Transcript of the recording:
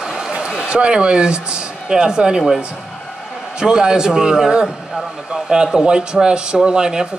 So anyways, Yeah, so anyways, you guys to be here at the White Trash Shoreline Amphitheater.